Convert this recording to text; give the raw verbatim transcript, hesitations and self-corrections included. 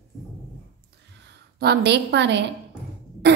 तो आप देख पा रहे हैं।